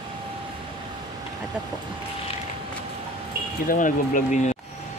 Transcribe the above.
Ito po. Kita mo, nagbablog din yun.